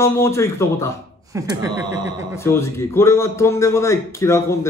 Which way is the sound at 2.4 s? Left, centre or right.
Centre.